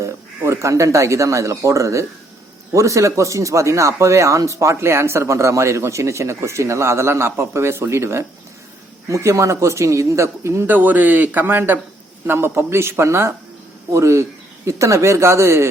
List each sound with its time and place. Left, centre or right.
0.0 s speech: right
10.7 s a man's voice: right